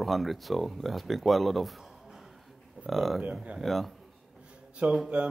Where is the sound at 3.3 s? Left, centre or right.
Right.